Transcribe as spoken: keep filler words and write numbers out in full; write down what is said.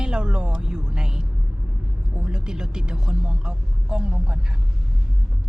เรารออยู่ใน โอ้รถติดรถติดเดี๋ยวคนมองเอากล้องลงก่อนค่ะ